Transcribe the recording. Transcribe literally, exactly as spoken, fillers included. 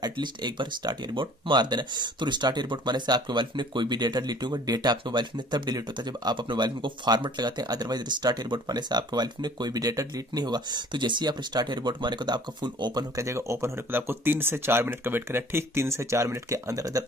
At least एक बार restart या reboot मार देना है। तो रिस्टार्ट या रिबूट मारने से आपके मोबाइल फोन में कोई भी डेटा डिलीट होगा। डेटा आपके मोबाइल फोन में तब डिलीट होता है जब आप अपने मोबाइल फोन को फॉर्मेट लगाते हैं, अदरवाइज रिस्टार्ट या रिबूट मारने से आपके मोबाइल फोन में कोई भी डेटा डिलीट नहीं होगा। तो जैसे ही आप रिस्टार्ट या रिबूट मारने के बाद आपका फोन ओपन होकर जाएगा। ओपन होने के बाद आपको तीन से चार मिनट का वेट करना है। ठीक तीन से चार मिनट के अंदर अंदर।